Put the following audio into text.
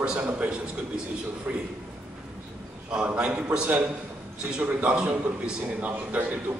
Of patients could be seizure-free. 90% seizure reduction could be seen in up to 32.